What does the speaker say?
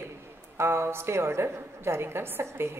Stay order जारी कर सकते हैं।